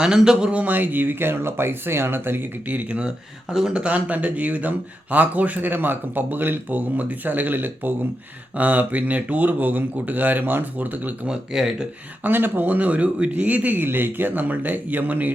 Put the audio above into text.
ആനന്ദപൂർവ്വമായി ജീവിക്കാനുള്ള പൈസയാണ് തനിക്ക് കിട്ടിയിരിക്കുന്നത്. അതുകൊണ്ട് താൻ തന്റെ ജീവിതം ആഘോഷകരമാക്കും. പബ്ബുകളിൽ പോകും, മദ്യശാലകളിൽ പോകും, പിന്നെ ടൂർ പോകും, കൂട്ടുകാരും ആൺ സുഹൃത്തുക്കൾക്കുമൊക്കെ ആയിട്ട് അങ്ങനെ പോകുന്ന ഒരു രീതിയിലേക്ക് നമ്മളുടെ യമുന.